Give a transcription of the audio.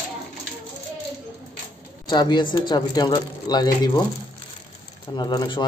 চাবি আছে, চাবিটা আমরা লাগিয়ে দিব, নাহলে অনেক সময়।